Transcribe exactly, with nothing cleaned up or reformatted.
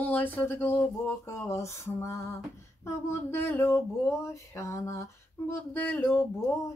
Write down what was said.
От глубокого сна, будто любовь она, будто любовь.